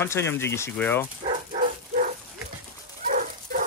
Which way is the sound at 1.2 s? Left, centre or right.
Right.